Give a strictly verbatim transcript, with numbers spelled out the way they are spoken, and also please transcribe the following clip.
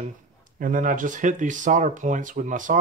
And then I just hit these solder points with my solder.